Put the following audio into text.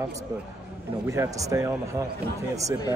But, you know, we have to stay on the hump. We can't sit back.